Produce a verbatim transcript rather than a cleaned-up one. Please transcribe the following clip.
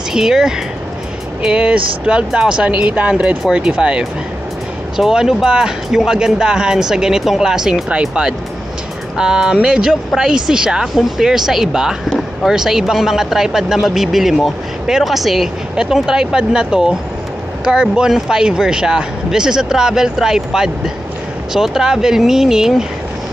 Here is twelve thousand eight hundred forty-five. So ano ba yung kagandahan sa ganitong klaseng tripod? Uh, medyo pricey siya compare sa iba or sa ibang mga tripod na mabibili mo. Pero kasi itong tripod na to, carbon fiber siya. This is a travel tripod. So travel meaning